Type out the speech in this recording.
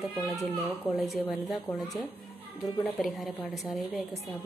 College, law college, വനിതാ college, ദുർഗുണ പരിഹാര പാഠശാല ഇവയൊക്കെ സ്ഥാപിച്ചു.